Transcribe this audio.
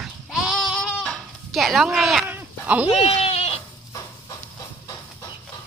แกะแล้วไงอ่ะอ๋อ